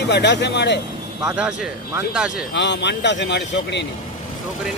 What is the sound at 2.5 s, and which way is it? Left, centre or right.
Speech, left.